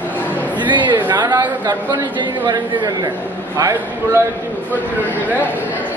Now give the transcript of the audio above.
இது நானாக கற்பனை செய்து வரைந்ததல்ல. 1932.